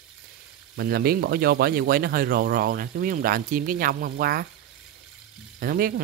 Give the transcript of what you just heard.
Mình làm biến bỏ vô bởi vì quay nó hơi rồ rồ nè, cái miếng ông đền chim cái nhông hôm qua. Mình không biết.